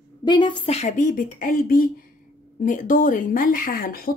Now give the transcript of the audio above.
بنفس حبيبة قلبي مقدار الملح هنحط.